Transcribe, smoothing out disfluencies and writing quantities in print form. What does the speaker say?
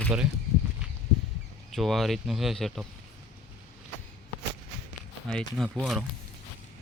કરે. જો આ રીતનું છે સેટઅપ, આ રીતના ફુવારો.